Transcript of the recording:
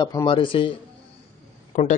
आप हमारे से कॉन्टैक्ट।